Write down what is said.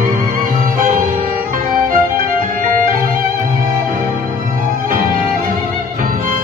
(no speech)